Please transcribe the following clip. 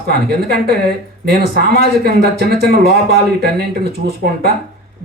ఎందుకంటే నేను సామాజికంగా చిన్న చిన్న లోపాలు వీటన్నింటిని చూసుకుంటా.